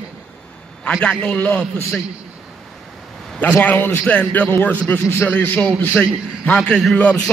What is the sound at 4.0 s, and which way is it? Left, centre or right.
A man's voice, left.